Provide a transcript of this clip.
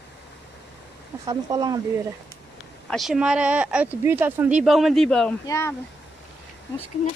Dat gaat nog wel langer duren. Als je maar uit de buurt houdt van die boom en die boom. Ja, moest ik net.